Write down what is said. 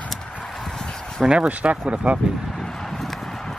We're never stuck with a puppy.